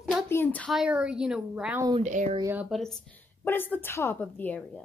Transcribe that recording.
Not the entire, you know, round area, but it's the top of the area.